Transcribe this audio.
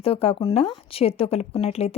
కాకుండా చేత్తో కలుపుకున్నట్లయితే.